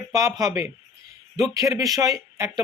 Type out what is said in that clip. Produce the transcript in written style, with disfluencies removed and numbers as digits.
পাপ হবে। দুঃখের বিষয়, একটা।